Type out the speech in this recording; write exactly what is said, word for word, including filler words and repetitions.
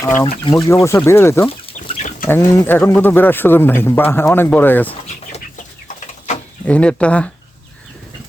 মুরগি অবশ্য বেড়ে যেত, এখন কিন্তু বেরোর সুযোগ নাই, বা অনেক বড় হয়ে গেছে। এই নেটটা।